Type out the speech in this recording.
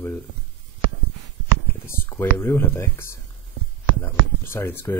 We'll get the square root of x, and that will, sorry, the square